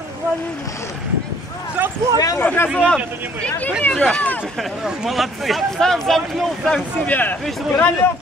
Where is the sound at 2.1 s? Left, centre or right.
Left.